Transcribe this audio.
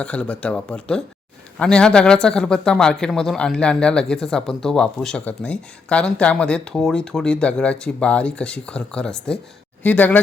खलबत्ता वापरतोय. आणि हा दगडाचा खलबत्ता मार्केटमधून आणल्या आणल्या लगेचच आपण तो वापरू शकत नाही, कारण त्यामध्ये थोडी थोडी दगडाची बारीक अशी खरखर असते. ही दगडाची.